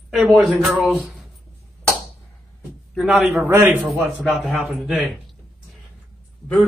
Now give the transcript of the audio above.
Hey boys and girls, you're not even ready for what's about to happen today.